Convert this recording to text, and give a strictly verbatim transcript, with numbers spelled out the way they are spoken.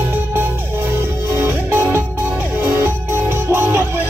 Walk up with.